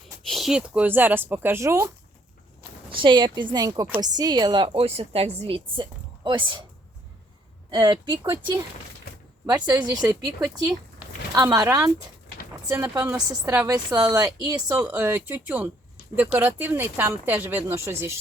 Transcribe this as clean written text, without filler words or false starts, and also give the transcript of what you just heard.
Щіткою зараз покажу. Ще я пізненько посіяла, ось отак звідси. Ось пікоті. Бачите, ось зійшли пікоті, амарант. Це, напевно, сестра вислала. І тютюн декоративний, там теж видно, що зійшло.